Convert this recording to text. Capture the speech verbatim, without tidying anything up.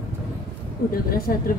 Udah berasa.